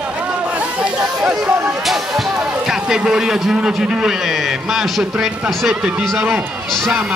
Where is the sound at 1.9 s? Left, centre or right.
Centre.